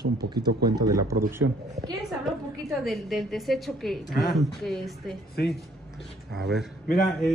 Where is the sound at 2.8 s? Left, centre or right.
Centre.